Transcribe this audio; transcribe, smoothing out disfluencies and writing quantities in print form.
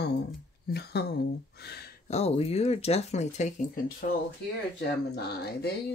No. Oh, you're definitely taking control here, Gemini. There you